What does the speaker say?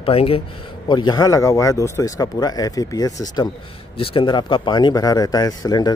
पाएंगे। और यहाँ लगा हुआ है दोस्तों इसका पूरा FAPS system, जिसके अंदर आपका पानी भरा रहता है सिलेंडर।